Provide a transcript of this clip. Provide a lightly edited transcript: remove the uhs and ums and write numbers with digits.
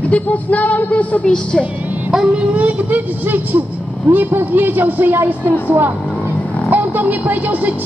Gdy poznałam go osobiście, on mi nigdy w życiu nie powiedział, że ja jestem zła. On do mnie powiedział, że